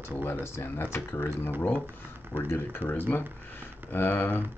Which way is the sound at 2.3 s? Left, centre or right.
Left.